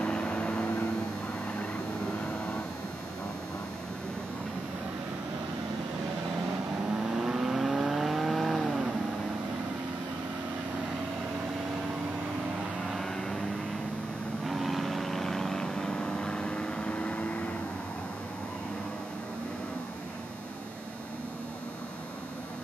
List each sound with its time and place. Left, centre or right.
0.0 s vehicle: centre
6.9 s vehicle: centre
12.9 s vehicle: centre
14.4 s vehicle: centre; by 17.4 s left